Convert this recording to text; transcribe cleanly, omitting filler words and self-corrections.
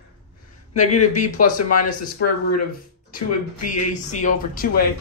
Negative b plus or minus the square root of 2bac over 2a.